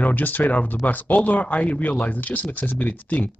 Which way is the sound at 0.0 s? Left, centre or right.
Left.